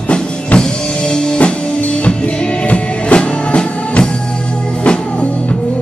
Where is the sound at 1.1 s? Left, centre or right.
Centre.